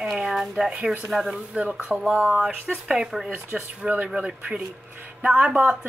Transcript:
And here's another little collage. This paper is just really, really pretty. Now, I bought the